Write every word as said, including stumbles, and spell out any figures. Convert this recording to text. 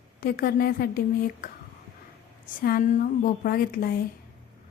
ते करण्यासाठी मी एक छान भोपळा घेतला आहे.